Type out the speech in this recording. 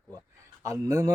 അന്ന്.